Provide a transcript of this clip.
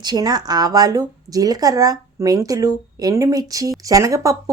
ఆవాలు, జీలకర్ర, మెంతులు, ఎండుమిర్చి, శనగపప్పు.